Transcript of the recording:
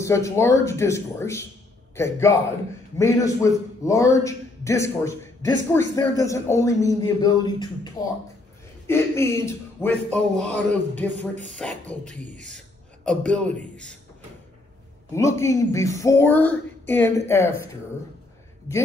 Such large discourse, okay, God made us with large discourse. Discourse there doesn't only mean the ability to talk. It means with a lot of different faculties, abilities. Looking before and after,